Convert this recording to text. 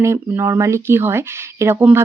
Normally কি হয়, এরকমভাবে।